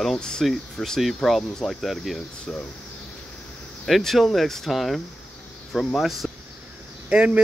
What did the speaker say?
I don't foresee problems like that again. So until next time, from myself and